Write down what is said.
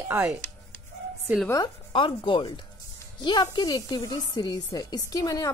आई silver और gold. ये आपकी रिएक्टिविटी सीरीज है। इसकी मैंने।